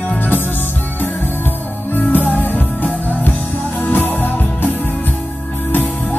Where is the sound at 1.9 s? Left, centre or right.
Left.